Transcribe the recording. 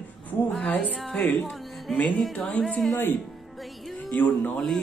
who has failed many times in life. Your knowledge.